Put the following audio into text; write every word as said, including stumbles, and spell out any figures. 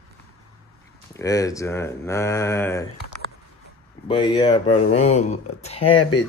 That's just nice. But yeah, bro, the room a tad bit.